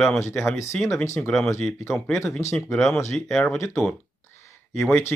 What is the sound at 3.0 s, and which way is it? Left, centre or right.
Speech, left.